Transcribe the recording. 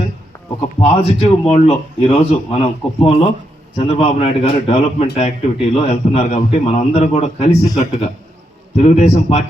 ఒక పాజిటివ్ మోడ్లో ఈరోజు మనం కుప్పంలో చంద్రబాబు నాయుడు గారు డెవలప్మెంట్ యాక్టివిటీలో వెళ్తున్నారు కాబట్టి మనం అందరం కూడా కలిసి కట్టుగా తెలుగుదేశం పార్టీ.